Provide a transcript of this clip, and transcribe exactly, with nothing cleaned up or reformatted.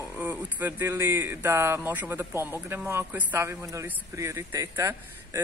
Utvrdili da možemo da pomognemo ako je stavimo na listu prioriteta.